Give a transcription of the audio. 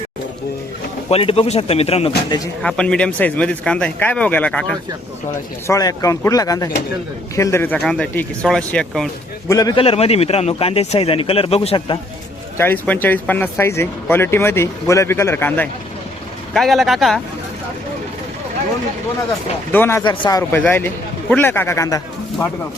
Quality बघू शकता मित्रांनो कांद्याची. हा पण मीडियम साईज मध्येच कांदा आहे. काय भाव गेला काका? 1651. कुठला कांदा आहे? खेलदरीचा कांदा आहे. ठीक आहे, 1651. गुलाबी कलर मध्ये मित्रांनो कांद्याची साईज आणि कलर बघू शकता. 40, 45, 50 साईज आहे. क्वालिटीमध्ये गुलाबी कलर कांदा आहे. काय गेला काका? 2006 रुपये जायले. कुठला आहे काका कांदा?